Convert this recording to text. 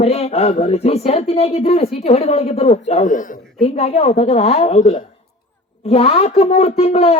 ಬರೀ. ಬರೀ. ಈ ಷರತ್ತಿನಾಗಿದ್ರು, ಇವ್ರು ಸೀಟಿ ಹೊಡೆದೊಳಗಿದ್ರು. ಹೌದು. ಹಿಂಗಾಗಿ ಅವು ತಗದ. ಹೌದಲ್ಲ. ಯಾಕ 3 ತಿಂಗಳ?